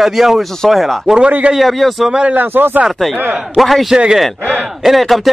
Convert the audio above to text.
Raadiyahu isu soo helaa. Warwariga yaabiyo Somaliland soo saartay waxay sheegeen inay qabteen.